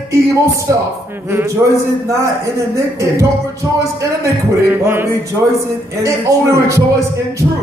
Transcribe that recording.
Evil stuff. Rejoiceth not in iniquity. It don't rejoice in iniquity. But rejoiceth in the It only truth. rejoices in truth.